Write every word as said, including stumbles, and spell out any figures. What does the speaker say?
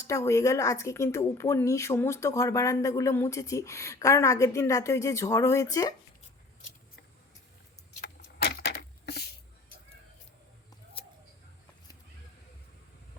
হয়ে গেল। আজকে কিন্তু উপর নিয়ে সমস্ত ঘর বারান্দাগুলো মুছেছি, কারণ আগের দিন রাতে ওই যে ঝড় হয়েছে।